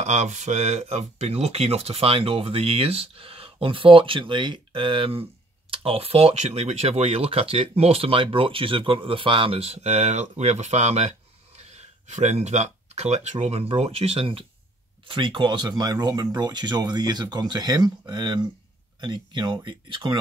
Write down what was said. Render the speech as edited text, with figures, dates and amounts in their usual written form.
I've been lucky enough to find over the years. Unfortunately, or fortunately, whichever way you look at it, most of my brooches have gone to the farmers. We have a farmer friend that collects Roman brooches, and 3/4 of my Roman brooches over the years have gone to him. And he, you know, it's coming